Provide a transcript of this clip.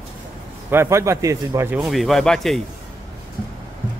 Vai, pode bater esse borracheiro, vamos ver. Vai, bate aí.